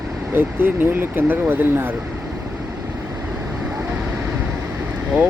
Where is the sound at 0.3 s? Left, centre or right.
Right.